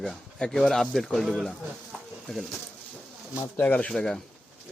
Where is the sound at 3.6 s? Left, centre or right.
Left.